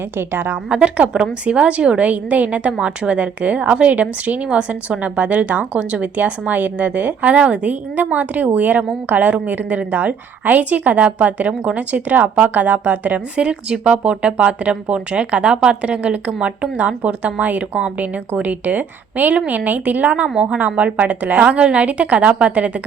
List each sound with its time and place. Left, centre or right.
0.2 s a woman's voice: right
0.7 s a woman's voice: right
20.2 s a woman's voice: centre
20.6 s a woman's voice: right